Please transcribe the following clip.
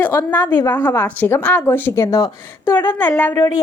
ഒന്നാം വിവാഹ വാർഷികം ആഘോഷിക്കുന്നു. തുടർന്ന് എല്ലാവരോടും.